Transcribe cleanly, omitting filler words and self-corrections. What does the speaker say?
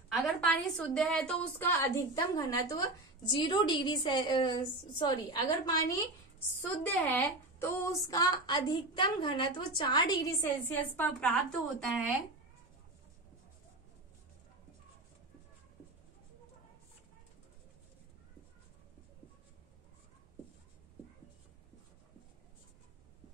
अगर पानी शुद्ध है तो उसका अधिकतम घनत्व 0 डिग्री से, सॉरी, अगर पानी शुद्ध है तो उसका अधिकतम घनत्व 4 डिग्री सेल्सियस पर प्राप्त होता है।